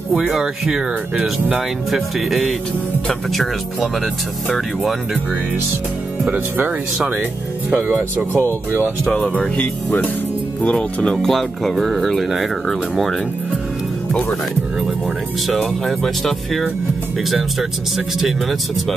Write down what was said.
We are here. It is 9:58. Temperature has plummeted to 31 degrees, but it's very sunny. It's probably why it's so cold. We lost all of our heat with little to no cloud cover early night or early morning. Overnight or early morning. So I have my stuff here. The exam starts in 16 minutes. It's about